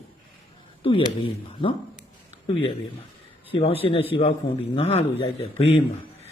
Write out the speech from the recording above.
သူ့ရဲ့ဘေးမှာနော်သူ့ရဲ့ဘေးမှာရှေ့ပေါင်းရှင်းနဲ့ရှေ့ပေါင်းခွန်ဒီငါးလို့ရိုက်တဲ့ဘေးမှာ။